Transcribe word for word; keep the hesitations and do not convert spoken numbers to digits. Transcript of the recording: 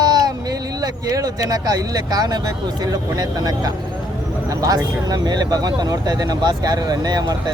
ಮೇಲಿಲ್ಲ ಕೇಳು ಜನಕ, ಇಲ್ಲೇ ಕಾಣಬೇಕು ಉಸಿರು ಕೊನೆ ತನಕ. ನಮ್ಮ ಬಾಸ್ನ ಮೇಲೆ ಭಗವಂತ ನೋಡ್ತಾ ಇದ್ದೆ. ನಮ್ಮ ಬಾಸ್ಗೆ ಯಾರು ಅನ್ಯಾಯ ಮಾಡ್ತಾ.